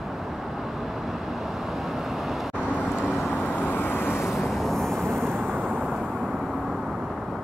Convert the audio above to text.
(no speech)